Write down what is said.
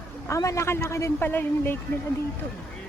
Ah, malaki-laki din pala yung lake nila dito.